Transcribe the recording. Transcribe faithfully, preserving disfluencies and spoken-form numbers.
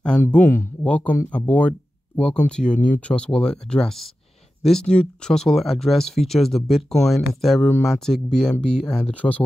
And boom, welcome aboard. Welcome to your new Trust Wallet address. This new Trust Wallet address features the Bitcoin, Ethereum, Matic, B N B, and the Trust Wallet.